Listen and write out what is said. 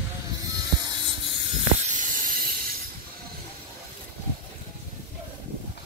(no speech)